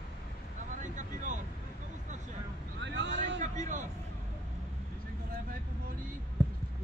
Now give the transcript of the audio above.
Prawa ręka, Piro! Tylko ustaw się! Prawa ręka, Piro! Bliżej do lewej, powoli.